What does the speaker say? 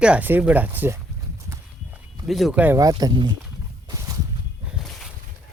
ક્યાં સીબડા જ છે, બીજું કાંઈ વાત જ નહીં.